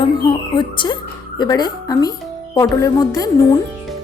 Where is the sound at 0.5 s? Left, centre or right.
Centre.